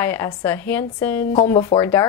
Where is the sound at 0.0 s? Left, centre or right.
Centre.